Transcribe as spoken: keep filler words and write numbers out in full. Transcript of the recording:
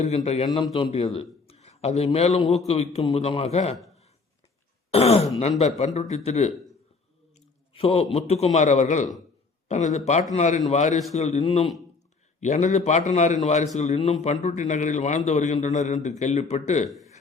என்கின்ற எண்ணம் தோன்றியது. அதை மேலும் ஊக்குவிக்கும் விதமாக நண்பர் பண்ருட்டி திரு சோ முத்துக்குமார் அவர்கள் தனது பாட்டனாரின் வாரிசுகள் இன்னும் எனது பாட்டனாரின் வாரிசுகள் இன்னும் பண்ருட்டி நகரில் வாழ்ந்து வருகின்றனர் என்று கேள்விப்பட்டு.